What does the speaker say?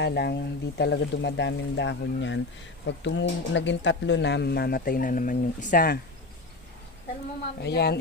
Lang, hindi talaga dumadaming dahon yan. Pag naging tatlo na, mamamatay na naman yung isa. Ayan.